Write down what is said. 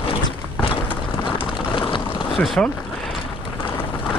This is fun.